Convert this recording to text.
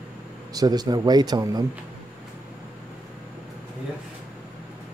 so there's no weight on them. Here.